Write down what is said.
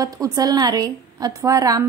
उचलणारे अथवा.